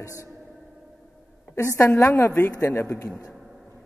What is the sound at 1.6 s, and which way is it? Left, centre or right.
A man's voice, left.